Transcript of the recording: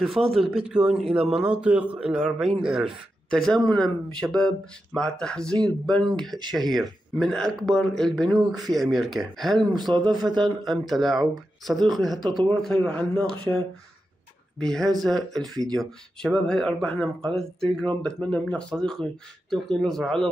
انخفاض البيتكوين إلى مناطق 40,000 تزامنا شباب مع تحذير بنك شهير من أكبر البنوك في أمريكا، هل مصادفة أم تلاعب؟ صديقي هالتطورات هي راح نناقشها بهذا الفيديو. شباب هاي أرباحنا من قناة التليجرام، بتمنى منك صديقي تلقي نظرة على.